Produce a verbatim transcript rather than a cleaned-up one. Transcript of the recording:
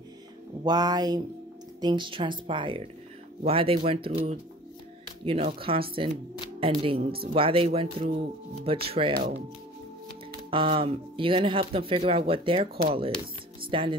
Why things transpired, why they went through, you know, constant endings, why they went through betrayal. Um, you're gonna help them figure out what their call is, standing.